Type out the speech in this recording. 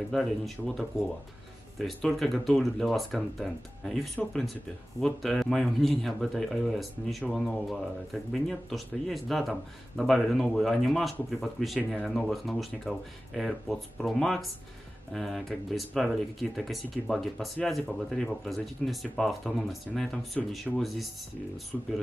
Так далее, ничего такого. То есть только готовлю для вас контент. И все, в принципе. Вот мое мнение об этой iOS. Ничего нового как бы нет. То, что есть, да, там добавили новую анимашку при подключении новых наушников AirPods Pro Max. Как бы исправили какие-то косяки, баги по связи, по батарее, по производительности, по автономности. На этом все. Ничего здесь супер.